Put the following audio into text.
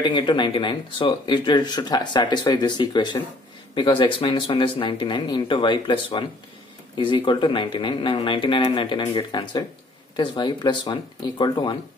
It to 99, so it should satisfy this equation, because x minus 1 is 99 into y plus 1 is equal to 99. Now 99 and 99 get cancelled. It is y plus 1 equal to 1.